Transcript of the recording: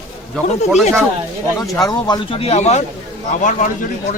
যখন ফটো ছাড়বো বালুচরি, আবার বালুচরি ফটো।